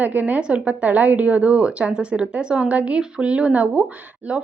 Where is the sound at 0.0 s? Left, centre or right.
Right.